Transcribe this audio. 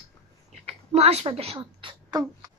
ما عادش بدي أحط. طب.